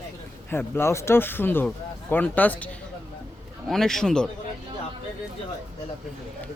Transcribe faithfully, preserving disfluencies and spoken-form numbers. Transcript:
হ্যাঁ, ব্লাউজটাও সুন্দর, কন্ট্রাস্ট অনেক সুন্দর।